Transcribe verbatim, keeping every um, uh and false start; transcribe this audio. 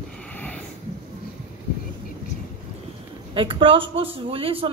Εκπρόσωπος της Βουλής των